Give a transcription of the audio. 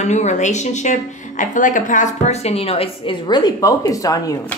A new relationship. I feel like a past person, you know, is really focused on you.